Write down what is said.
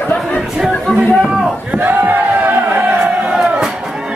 Cheer for me now! Yeah!